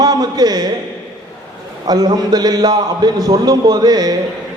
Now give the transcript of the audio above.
இமாமுக்கு அல்ஹம்துலில்லாஹ் அப்படின்னு சொல்லும் போதே.